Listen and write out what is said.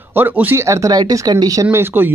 और उसी arthritis condition में इसको।